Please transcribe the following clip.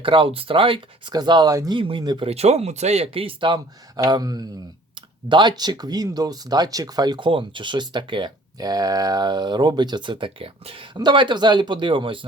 CrowdStrike сказала: ні, ми не при чому, це якийсь там датчик Windows, датчик Falcon чи щось таке. Робить оце таке. Ну, давайте взагалі подивимось.